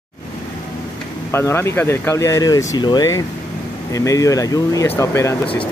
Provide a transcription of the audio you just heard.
Panorámica del cable aéreo de Siloé. En medio de la lluvia está operando el sistema.